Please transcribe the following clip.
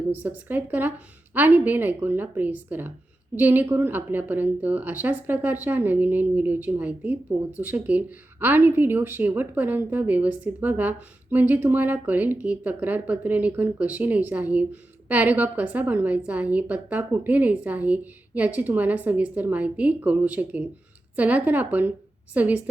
Subscribe करा आणि bell आयकॉनला प्रेस करा, जेणेकरून आपल्यापर्यंत अशाच प्रकारच्या नवीन नवीन व्हिडिओची माहिती पोहोचू शकेल. आणि व्हिडिओ शेवटपर्यंत व्यवस्थित बघा, म्हणजे तुम्हाला कळेल की तक्रारपत्र लेखन कसे लिहायचं आहे, पॅराग्राफ कसा बनवायचा आहे, पत्ता कुठे लिहायचा आहे, याची तुम्हाला सविस्तर माहिती कळू शकेल. चला तर आपण सविस्तर.